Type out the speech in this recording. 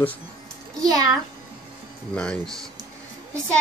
Yeah. Nice.